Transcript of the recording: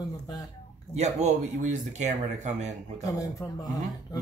In the back. Yep, well, we use the camera to come in with the Come in from behind.